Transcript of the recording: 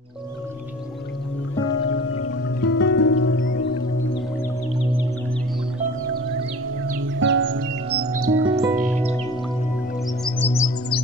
(no speech)